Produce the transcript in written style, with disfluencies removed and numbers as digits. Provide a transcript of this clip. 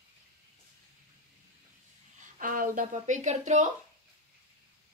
El de paper i cartró.